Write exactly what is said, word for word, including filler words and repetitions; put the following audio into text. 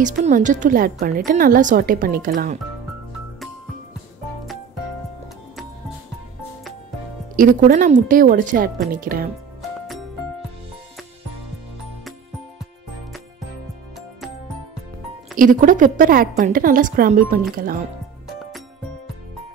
Teaspoon மஞ்சத்தூள் add பண்ணிவிட்டு நல்லா சாட்டே பண்ணிக்கலாம். இது கூட நான் முட்டையை உடச்சி ஆட் பண்ணிக்கிறேன். இது கூட பெப்பர் ஆட் பண்ணிட்டு நல்லா ஸ்க்ராம்பிள் பண்ணிக்கலாம்.